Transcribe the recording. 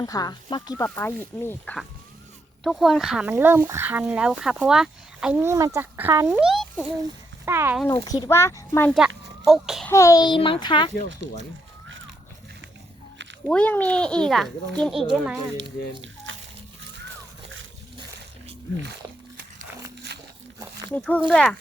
ค่ะเมื่อกี้ป๊าป๊าหยิบมีดค่ะ ทุกคนค่ะมันเริ่มคันแล้วค่ะ เพราะว่าไอ้นี่มันจะคันนิดนึงแต่หนูคิดว่ามันจะโอเคมั้งคะ เที่ยวสวน อุ้ยยังมีอีกอ่ะ กินอีกได้ไหมอะ ใจเย็น มีผึ้งด้วยอ่ะ